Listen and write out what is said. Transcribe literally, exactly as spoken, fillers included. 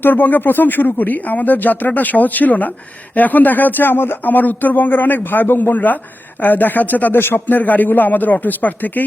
উত্তরবঙ্গে প্রথম শুরু করি, আমাদের যাত্রাটা সহজ ছিল না। এখন দেখা যাচ্ছে আমাদের আমার উত্তরবঙ্গের অনেক ভাই এবং বোনরা আহ, দেখা যাচ্ছে তাদের স্বপ্নের গাড়িগুলো আমাদের অটো স্পার্ক থেকেই।